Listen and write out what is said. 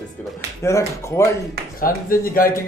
ですけど、いや、なんか怖い。完全に外見。